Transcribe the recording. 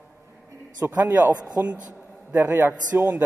So kann ja aufgrund der Reaktion der